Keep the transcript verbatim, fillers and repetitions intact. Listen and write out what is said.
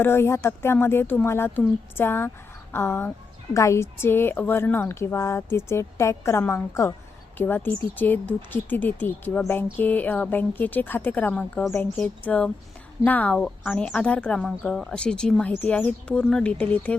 तर ह्या तक्त्यामध्ये तुम्हाला तुमच्या गाईचे वर्णन किंवा तिचे टॅग क्रमांक किंवा ती तिचे दूध किती देते किंवा बँके बँकेचे खाते क्रमांक, बँकेचं नाव आणि आधार क्रमांक अशी जी माहिती आहे पूर्ण डिटेल इथे.